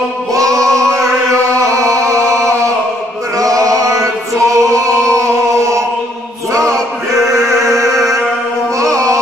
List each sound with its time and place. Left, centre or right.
0.3 s music: right
0.9 s chant: right
3.8 s music: right
7.3 s music: right
8.7 s carnatic music: right